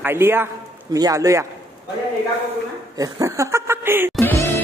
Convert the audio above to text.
आली या, मी आलो या.